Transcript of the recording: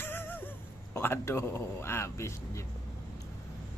Waduh, habis Jeep.